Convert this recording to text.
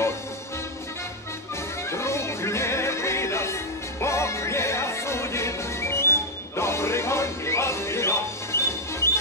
Друг не выдаст, Бог не осудит, добрый конь не подведет.